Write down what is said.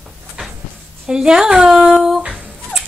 Hello.